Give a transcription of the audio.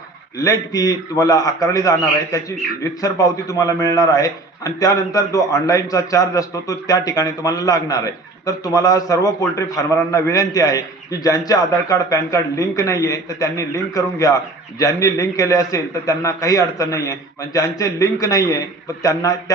Late fee तुम्हाला आकारली जाणार आहे, त्याची रितसर पावती तुम्हाला मिळणार आहे आणि त्यानंतर जो ऑनलाईनचा चार्ज असतो तो त्या ठिकाणी तुम्हाला लागणार आहे. तर तुम्हाला सर्व पोल्ट्री फार्मरांना विनंती आहे की ज्यांचे आधार card, pan card link नाही आहे तर त्यांनी लिंक करून घ्या. ज्यांनी लिंक केले असेल तर त्यांना काही अडचण नाही आहे, पण ज्यांचे लिंक नाही आहे पण त्यांना त्या